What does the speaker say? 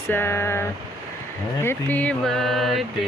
Happy birthday.